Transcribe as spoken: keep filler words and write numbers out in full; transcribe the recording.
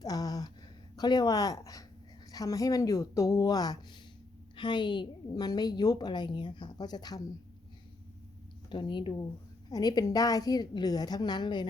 เขาเรียกว่า ทำให้มันอยู่ตัว ให้มันไม่ยุบอะไรเงี้ยค่ะ ก็จะทำตัวนี้ดู อันนี้เป็นด้ายที่เหลือทั้งนั้นเลยนะ